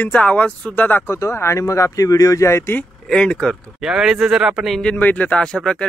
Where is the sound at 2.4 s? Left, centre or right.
Left.